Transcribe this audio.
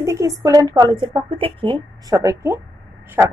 Siddiqui school and কলেজের পক্ষ থেকে সবাইকে স্বাগত।